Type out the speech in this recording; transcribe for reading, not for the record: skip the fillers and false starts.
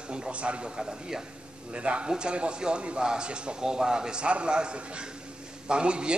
Un rosario cada día. Le da mucha devoción y va a Czestochowa a besarla, etc. Va muy bien.